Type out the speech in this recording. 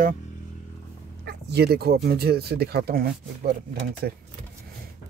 ये देखो, अब मुझे इसे दिखाता हूँ मैं एक बार ढंग से।